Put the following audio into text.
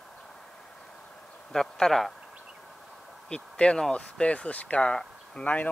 だったら一定のスペースしかないの。